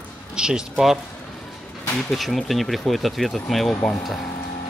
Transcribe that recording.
6 пар. И почему-то не приходит ответ от моего банка.